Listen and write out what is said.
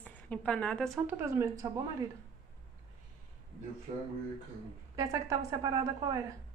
Empanadas são todas do mesmo sabor, marido? De frango e carne. Essa que tava separada, qual era?